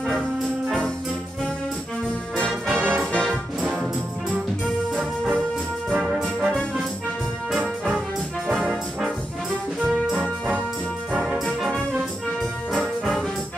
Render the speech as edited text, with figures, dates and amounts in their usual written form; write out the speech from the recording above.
(no speech)